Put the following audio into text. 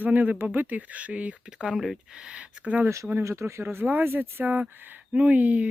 Дзвонили баби тих, що їх підкармлюють. Сказали, що вони вже трохи розлазяться. Ну і